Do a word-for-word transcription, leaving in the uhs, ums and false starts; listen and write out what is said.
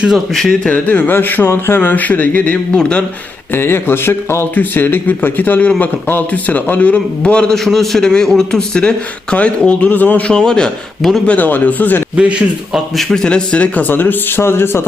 yüz altmış yedi T L değil mi? Ben şu an hemen şöyle geleyim. Buradan e, yaklaşık altı yüz T L'lik bir paket alıyorum. Bakın altı yüz T L alıyorum. Bu arada şunu söylemeyi unuttum sizlere. Kayıt olduğunuz zaman şu an var ya, bunu bedava alıyorsunuz. Yani beş yüz altmış bir T L sizlere kazandırıyor. Sadece satın